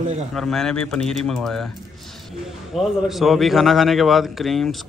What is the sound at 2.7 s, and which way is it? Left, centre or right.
A man's voice, centre.